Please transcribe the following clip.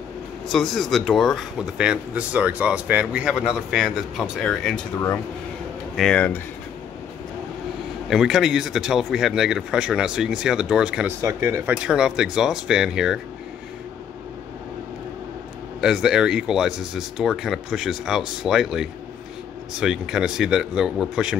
So this is the door with the fan. This is our exhaust fan. We have another fan that pumps air into the room, and we kind of use it to tell if we have negative pressure or not. So you can see how the door is kind of sucked in. If I turn off the exhaust fan here, as the air equalizes, this door kind of pushes out slightly. So you can kind of see that we're pushing